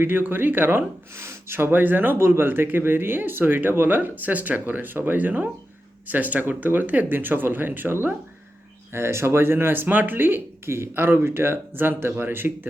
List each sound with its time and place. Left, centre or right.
0.0 s speech: right
1.1 s speech: right
2.1 s speech: right